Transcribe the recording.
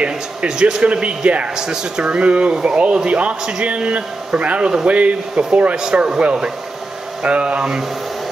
Is just going to be gas. This is to remove all of the oxygen from out of the way before I start welding.